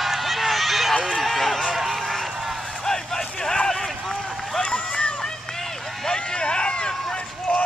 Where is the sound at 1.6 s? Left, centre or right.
Centre.